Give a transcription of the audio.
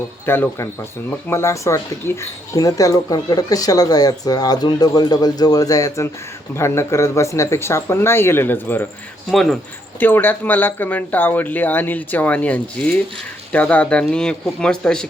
त्या लोकांपासून. मग मला असं वाटतं की हिनं त्या लोकांकडं कशाला जायचं, अजून डबल डबल जवळ जायचं आणि भांडणं करत बसण्यापेक्षा आपण नाही गेलेलंच बरं. म्हणून तेवढ्यात मला कमेंट आवडली अनिल चव्हाण यांची. त्या दादांनी खूप मस्त अशी.